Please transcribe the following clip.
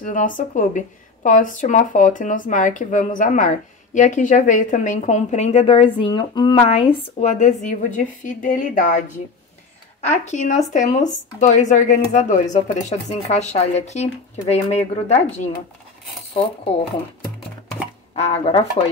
Do nosso clube. Poste uma foto e nos marque, vamos amar. E aqui já veio também com um prendedorzinho, mais o adesivo de fidelidade. Aqui nós temos dois organizadores. Opa, deixa eu desencaixar ele aqui, que veio meio grudadinho. Socorro. Ah, agora foi.